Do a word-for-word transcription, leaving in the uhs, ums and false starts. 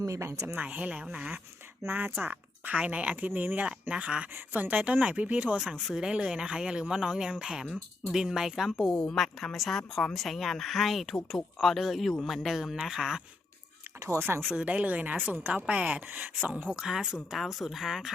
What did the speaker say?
มีแบ่งจำหน่ายให้แล้วนะ น่าจะภายในอาทิตย์นี้นี่แหละนะคะ สนใจต้นไหนพี่ๆโทรสั่งซื้อได้เลยนะคะ อย่าลืมว่าน้องยังแถมดินใบก้ามปูหมักธรรมชาติพร้อมใช้งานให้ทุกๆออเดอร์อยู่เหมือนเดิมนะคะ โทรสั่งซื้อได้เลยนะ ศูนย์ เก้า แปด สอง หก ห้า ศูนย์ เก้า ศูนย์ ห้า ค่ะ